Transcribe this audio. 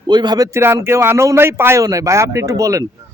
ওইভাবে ত্রাণ কেউ আনও নাই, পায়ও নাই। ভাই আপনি একটু বলেন।